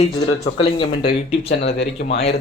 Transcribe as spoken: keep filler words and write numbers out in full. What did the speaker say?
ஜோதிடர் சொக்கலிங்கம் என்ற YouTube channel வரைக்கும் ஆயிரத்தி.